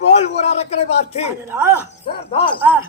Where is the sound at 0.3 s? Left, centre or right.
Left.